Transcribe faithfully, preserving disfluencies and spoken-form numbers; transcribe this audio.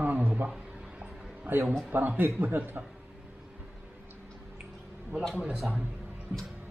Ano ba? Ayaw mo? Parang ayaw mo yata. Wala akong malasahan.